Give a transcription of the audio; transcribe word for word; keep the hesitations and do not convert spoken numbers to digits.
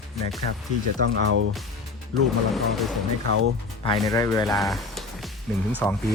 นะครับที่จะต้องเอา ลูกมะละกอไปส่งให้เขาภายในระยะเวลา หนึ่งถึงสอง ปี